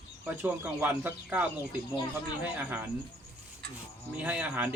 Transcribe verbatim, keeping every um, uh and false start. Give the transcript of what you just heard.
ว่าช่วงกลางวันสักเก้าโมงสิบโมงเขามีให้อาหาร มีให้อาหาร